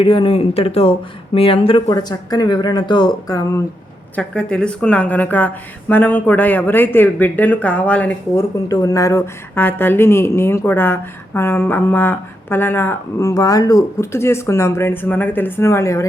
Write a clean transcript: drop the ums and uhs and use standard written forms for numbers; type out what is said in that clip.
వీడియోను ఇంతటితో మీరందరూ కూడా చక్కని వివరణతో చక్కగా తెలుసుకున్నాం కనుక మనము కూడా ఎవరైతే బిడ్డలు కావాలని కోరుకుంటూ ఉన్నారో ఆ తల్లిని నేను కూడా అమ్మ ఫలానా వాళ్ళు గుర్తు చేసుకుందాం ఫ్రెండ్స్. మనకు తెలిసిన వాళ్ళు ఎవరైనా.